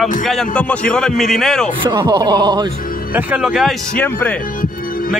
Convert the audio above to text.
Aunque hayan tongos y roben mi dinero. Es que es lo que hay siempre. Me